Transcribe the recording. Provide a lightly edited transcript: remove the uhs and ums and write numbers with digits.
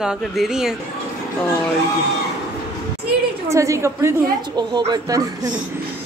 लगा कर दे दी हैं। और अच्छा जी, कपड़े धो, ओहो बर्तन।